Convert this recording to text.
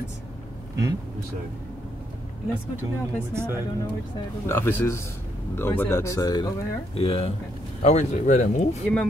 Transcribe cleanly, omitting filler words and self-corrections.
Hmm? Which side? Let's go to the office now. I don't know which side. The office is over that side. Over here? Yeah. Okay. Oh, wait, where they move? You remember?